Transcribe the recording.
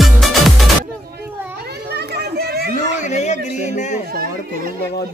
Blue नहीं है, green है।